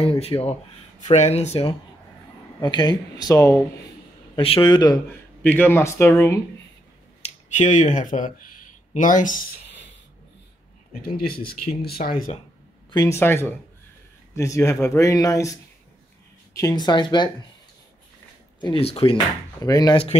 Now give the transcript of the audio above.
With your friends. Okay, so I show you the bigger master room. Here you have a nice, I think this is king size, queen size. This you have a very nice king size bed. I think this is queen, a very nice queen.